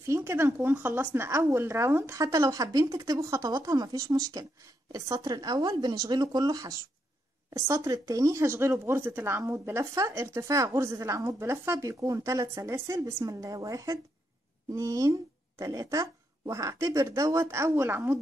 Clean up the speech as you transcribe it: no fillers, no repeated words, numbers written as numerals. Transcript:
فين كده نكون خلصنا أول round. حتى لو حابين تكتبوا خطواتها مفيش مشكلة. السطر الأول بنشغله كله حشو، السطر التاني هشغله بغرزة العمود بلفة. ارتفاع غرزة العمود بلفة بيكون 3 سلاسل. بسم الله، 1 2 3، وهعتبر دوت أول عمود.